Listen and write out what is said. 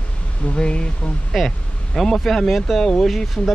Do veículo. É uma ferramenta hoje fundamental.